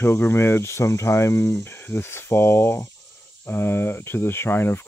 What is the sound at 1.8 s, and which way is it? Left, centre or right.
Speech, left.